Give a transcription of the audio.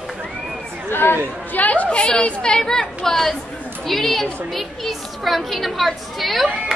Judge Katie's favorite was Beauty and the Beast from Kingdom Hearts 2.